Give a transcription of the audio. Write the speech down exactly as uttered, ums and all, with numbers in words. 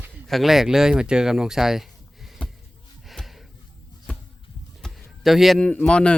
ครั้งแรกเลยมาเจอกับน้องชัย เจ้าเฮียนมหนึ่ง.